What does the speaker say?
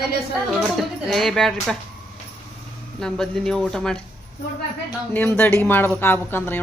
ಬರ್ತೀವಿ. ಏ ಬ್ಯಾಡ್ರಿಪ್ಪ, ನಮ್ಮ ಬದ್ಲಿ ನೀವು ಊಟ ಮಾಡಿ. ನಿಮ್ದು ಅಡಿಗೆ ಮಾಡ್ಬೇಕು ಆಗ್ಬೇಕಂದ್ರೆ.